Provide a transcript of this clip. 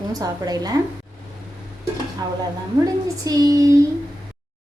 சாப்பிடையில. அவ்வளோதான், முடிஞ்சிச்சு.